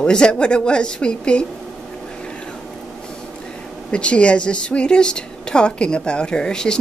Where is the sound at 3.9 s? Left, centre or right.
Centre.